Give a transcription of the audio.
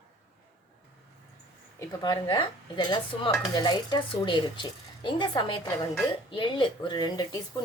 இப்போ பாருங்கள், இதெல்லாம் சும்மா கொஞ்சம் லைட்டாக சூடேறிடுச்சு. இந்த சமயத்தில் வந்து எள்ளு ஒரு 2 டீஸ்பூன்.